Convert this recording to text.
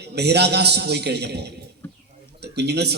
ബഹിരാകാശത്ത് പോയി കഴിഞ്ഞപ്പോൾ കുഞ്ഞുങ്ങൾ.